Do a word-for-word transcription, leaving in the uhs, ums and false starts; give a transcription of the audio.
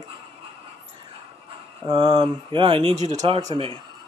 Um, yeah, I need you to talk to me.